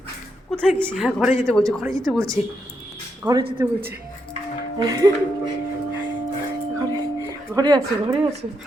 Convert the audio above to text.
কোথায় গেছি? হ্যাঁ, ঘরে যেতে বলছে, ঘরে যেতে বলছে, ঘরে যেতে বলছে। ঘরে ঘরে আসো, ঘরে আসো।